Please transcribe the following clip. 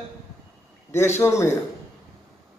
देशों में।